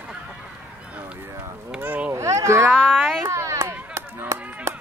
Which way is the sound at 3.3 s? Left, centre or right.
Right.